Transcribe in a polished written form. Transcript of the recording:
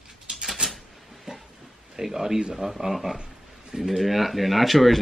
Take all these off. I don't. They're not yours.